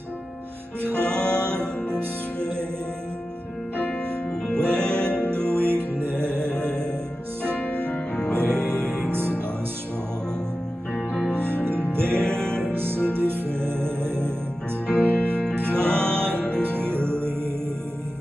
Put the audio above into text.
Kind of strength when the weakness makes us strong. And there's a different kind of healing.